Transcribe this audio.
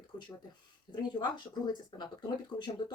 Підкручувати. Зверніть увагу, що круглиться спина. Тобто ми підкручуємо до того,